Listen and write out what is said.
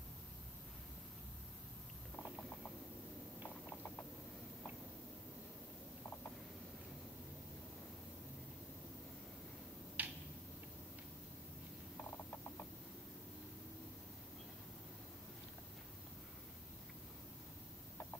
(no speech)